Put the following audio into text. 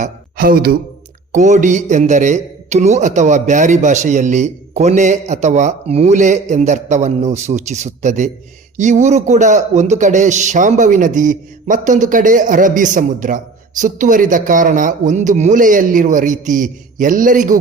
ಹೌದು, ಕೋಡಿ ಎಂದರೆ ತುಳು ಅಥವಾ ಬ್ಯಾರಿ ಭಾಷೆಯಲ್ಲಿ ಕೊನೆ ಅಥವಾ ಮೂಲೆ ಎಂದರ್ಥವನ್ನು ಸೂಚಿಸುತ್ತದೆ. ಈ ಊರು ಕೂಡ ಒಂದು ಕಡೆ ಶಾಂಭವಿ ನದಿ, ಮತ್ತೊಂದು ಕಡೆ ಅರಬ್ಬಿ ಸಮುದ್ರ ಸುತ್ತುವರಿದ ಕಾರಣ ಒಂದು ಮೂಲೆಯಲ್ಲಿರುವ ರೀತಿ ಎಲ್ಲರಿಗೂ.